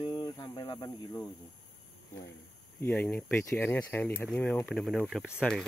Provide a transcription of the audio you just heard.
Sampai 8 kilo itu. Iya, ini BJR-nya saya lihat ini memang benar-benar udah besar ya.